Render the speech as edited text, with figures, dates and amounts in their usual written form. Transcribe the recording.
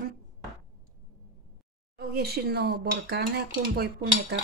Au ieșit 9 borcane, acum voi pune ca